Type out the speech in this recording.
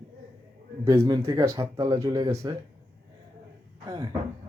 Basement থেকে সাততলায় চলে গেছে। হ্যাঁ।